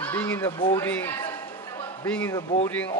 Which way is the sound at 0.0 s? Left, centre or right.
Centre.